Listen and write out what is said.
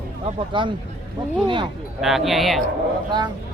รับประกันรถทุกแนว ดากแง่แห้ง ทาง